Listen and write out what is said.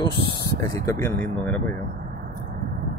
El sitio es bien lindo, mira para allá.